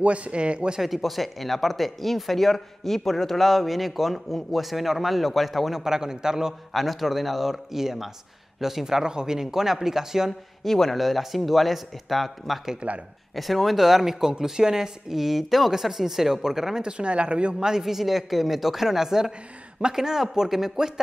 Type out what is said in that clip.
USB tipo C en la parte inferior y por el otro lado viene con un USB normal, lo cual está bueno para conectarlo a nuestro ordenador y demás. Los infrarrojos vienen con aplicación y bueno, lo de las SIM duales está más que claro. Es el momento de dar mis conclusiones y tengo que ser sincero porque realmente es una de las reviews más difíciles que me tocaron hacer, más que nada porque me cuesta